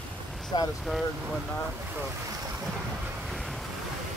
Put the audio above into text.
Shot his card and whatnot. So.